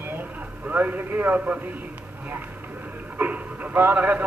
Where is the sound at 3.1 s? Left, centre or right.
Right.